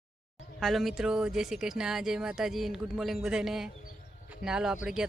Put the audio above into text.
હાલો મિત્રો, જય શ્રી કૃષ્ણ, જય માતાજી, ગુડ મોર્નિંગ બધાને. ને હાલો આપણે ગયા.